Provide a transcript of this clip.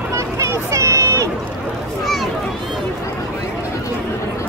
Come on, Casey!